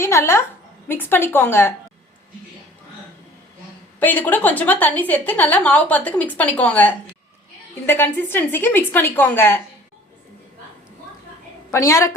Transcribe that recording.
நல்லா மிக்ஸ் பண்ணிக்கோங்க. இப்போ இது கூட கொஞ்சமாக தண்ணி சேர்த்து நல்லா மாவு பதத்துக்கு மிக்ஸ் பண்ணிக்கோங்க. இந்த கன்சிஸ்டன்சிக்கு மிக்ஸ் பண்ணிக்கோங்க. பணியார.